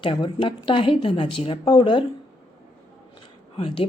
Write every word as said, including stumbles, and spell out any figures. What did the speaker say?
त्यावर टाकत आहे धना जिरा पावडर, हळदी.